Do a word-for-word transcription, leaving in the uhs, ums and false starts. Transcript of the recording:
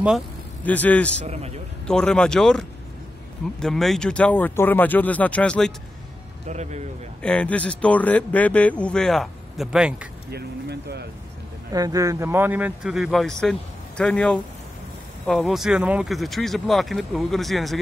This is Torre Mayor. Torre Mayor, the major tower, Torre Mayor, let's not translate. Torre B B V A. And this is Torre B B V A, the bank. Y el monumento al Bicentenario. And then the monument to the bicentennial, uh, we'll see in a moment because the trees are blocking it, but we're going to see in a second.